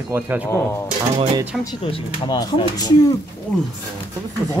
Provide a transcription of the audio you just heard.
것 같아가지고 장어에 참치도 지금 담아왔어요. 참치, 어휴. 서비스.